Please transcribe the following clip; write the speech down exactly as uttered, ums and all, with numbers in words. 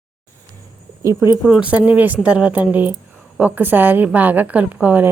ఇప్పుడు ఈ ఫ్రూట్స్ అన్నీ వేసిన తర్వాత అండి ఒక్కసారి బాగా కలుపుకోవాలి.